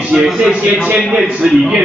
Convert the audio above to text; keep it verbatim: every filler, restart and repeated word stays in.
些这些铅电池里面。